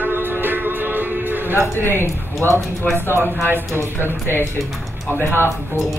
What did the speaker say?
Good afternoon and welcome to Westhoughton High School's presentation on behalf of Bolton.